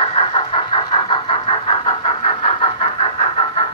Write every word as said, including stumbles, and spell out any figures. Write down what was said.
(no speech)